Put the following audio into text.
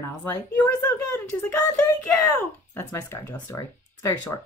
And I was like, you are so good. And she was like, oh, thank you. That's my ScarJo story. It's very short.